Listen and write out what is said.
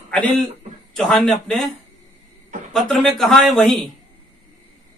अनिल चौहान ने अपने पत्र में कहा है। वहीं।